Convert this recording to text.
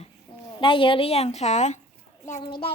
ได้เยอะหรือยังคะ ยังไม่ได้